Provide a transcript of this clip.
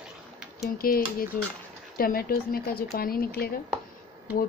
क्योंकि ये जो टमाटोज़ में का जो पानी निकलेगा वो।